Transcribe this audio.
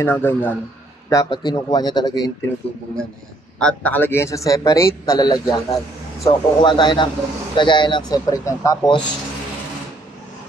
Ng ganyan, dapat kinukuha niya talaga yung tinutubo niya. Ayan. At nakalagay yan sa separate na lalagyanan. So, kukuha tayo ng lagayan ng separate niyan. Tapos,